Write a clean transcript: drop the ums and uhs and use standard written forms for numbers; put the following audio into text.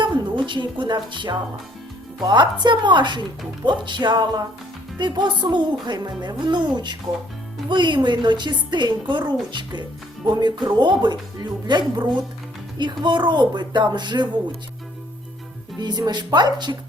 Внученьку навчала, бабця Машеньку повчала. Ти послухай мене, внучко, вимий но чистенько ручки, бо мікроби люблять бруд, і хвороби там живуть. Візьмеш пальчик.